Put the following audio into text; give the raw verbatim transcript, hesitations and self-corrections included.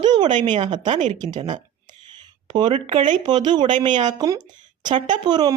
உடைமையாகத்தான் இருக்கின்றன. பொருட்களை பொது உடைமையாக்கும் சட்டப்பூர்வ.